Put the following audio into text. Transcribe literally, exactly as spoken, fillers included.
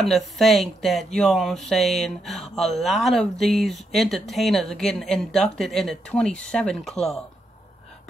To think that, you know what I'm saying, a lot of these entertainers are getting inducted in the twenty-seven Club.